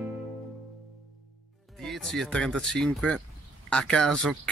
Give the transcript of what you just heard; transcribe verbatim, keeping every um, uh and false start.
dieci e trentacinque, a caso.